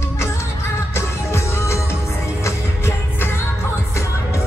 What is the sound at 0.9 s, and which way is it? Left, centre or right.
Music, left.